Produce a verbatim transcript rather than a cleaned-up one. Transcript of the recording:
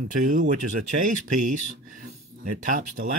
Two, which is a chase piece. It tops the